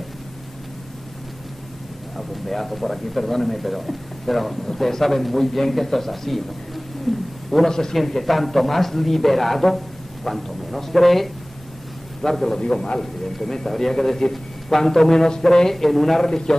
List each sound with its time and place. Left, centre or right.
2.1 s a man's voice: centre
7.5 s a man's voice: centre
12.6 s a man's voice: left
13.0 s a man's voice: centre